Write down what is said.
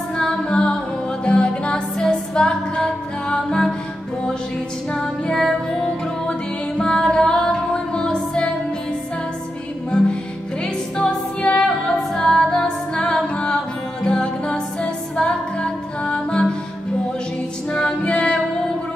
S nama, odagna se svaka tama, Božić nam je u grudima, radujmo se mi sa svima. Hristos je od sada s nama, odagna se svaka tama, Božić nam je u grudima.